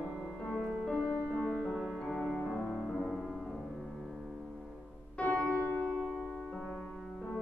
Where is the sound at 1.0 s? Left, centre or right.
Centre.